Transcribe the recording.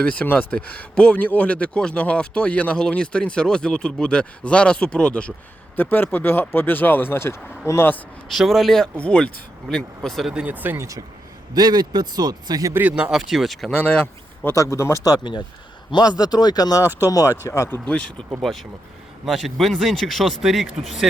18. Повні огляди кожного авто є на головній сторінці розділу, тут буде зараз у продажу. Тепер побіжали, значить, у нас Chevrolet Volt. Блін, посередині ценничок. 9500, це гібридна автівочка. Наверно, я отак буду масштаб міняти. Mazda тройка на автоматі. А, тут ближче, тут побачимо. Значить, бензинчик шостий рік, тут все.